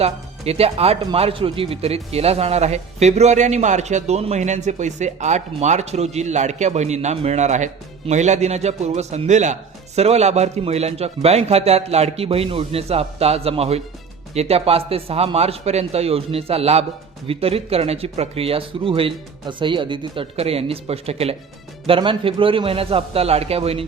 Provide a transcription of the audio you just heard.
येत्या 8 मार्च रोजी वितरित केला जाणार आहे. फेब्रुवारी आणि मार्च या 2 महिन्यांचे पैसे 8 मार्च रोजी लाडक्या बहिणींना मिळणार आहेत. महिला दिनाच्या पूर्वसंध्येला सर्व लाभार्थी महिलांच्या बँक खात्यात लाडकी बहीण योजनेचा हप्ता जमा होईल. येत्या 5 ते 6 मार्चपर्यंत योजनेचा लाभ वितरित करण्याची प्रक्रिया सुरू होईल, असंही अदिती तटकरे यांनी स्पष्ट केलंय. दरम्यान, फेब्रुवारी महिन्याचा हप्ता लाडक्या बहिणी.